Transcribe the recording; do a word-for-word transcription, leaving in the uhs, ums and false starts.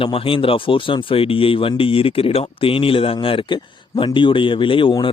இந்த Mahindra four seven five DI வண்டி இருக்கிற இடம் தேனியில் தாங்க இருக்குது. வண்டியுடைய விலை ஓனர்.